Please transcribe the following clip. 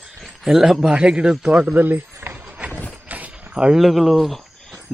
ಎಲ್ಲ ಬಾಳೆ ಗಿಡದ ತೋಟದಲ್ಲಿ ಹಳ್ಳುಗಳು.